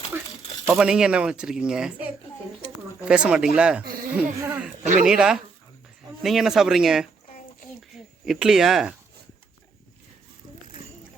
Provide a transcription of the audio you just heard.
பாப்பா, நீங்கள் என்ன வச்சுருக்கீங்க? பேச மாட்டீங்களா? தம்பி நீடா, நீங்கள் என்ன சாப்பிட்றீங்க? இட்லியா?